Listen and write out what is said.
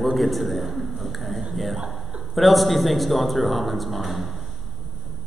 We'll get to that. Okay, yeah. What else do you think's going through Haman's mind?